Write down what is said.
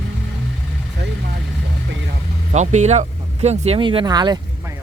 ใช้มาอยู่2 ปีแล้วครับ 2 ปีแล้วเครื่องเสียงไม่มีปัญหาเลย ไม่.